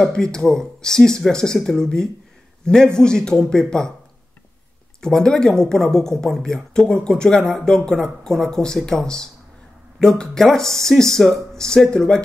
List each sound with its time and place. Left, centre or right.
0.0 s speech: centre
5.0 s speech: centre